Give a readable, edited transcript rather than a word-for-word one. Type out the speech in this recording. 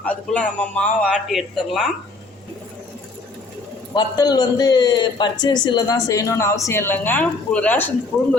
அதுக்குள்ளே நம்ம மாவை ஆட்டி எடுத்துடலாம். வத்தல் வந்து பச்சரிசியில் தான் செய்யணும்னு அவசியம் இல்லைங்க. ரேஷன் புழுங்க.